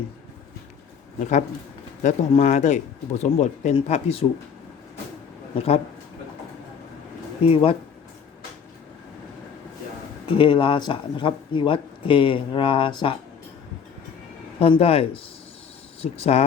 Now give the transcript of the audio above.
นะครับ และต่อมาได้อุปสมบทเป็นพระภิกษุ นะครับ ที่วัด เกลาสะนะครับ ที่วัดเกราสะ ท่านได้ ศึกษา